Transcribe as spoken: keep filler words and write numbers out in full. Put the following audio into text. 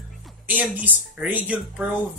A M D's Radeon Pro.